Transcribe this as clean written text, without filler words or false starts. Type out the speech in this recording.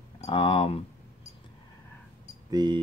The